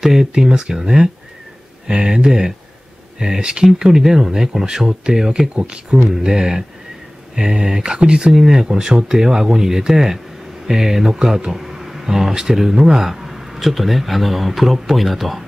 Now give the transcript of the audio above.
手って言いますけどね。で、至近距離でのね、この掌底は結構効くんで、確実にね、この掌底を顎に入れて、ノックアウトしてるのが、ちょっとね、プロっぽいなと。